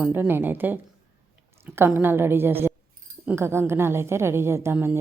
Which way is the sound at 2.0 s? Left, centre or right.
Right.